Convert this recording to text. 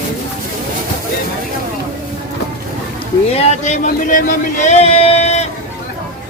Iya, ate, mamili, mamili!